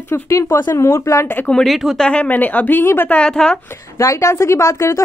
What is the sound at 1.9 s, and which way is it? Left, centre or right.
Speech, centre.